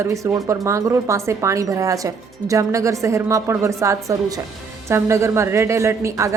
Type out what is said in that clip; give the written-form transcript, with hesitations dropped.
Service road પર માંગરોળ પાસે પાણી ભરાયા છે. જામનગર શહેરમાં પણ વરસાદ શરૂ છે. જામનગરમાં રેડ એલર્ટની આગાહી.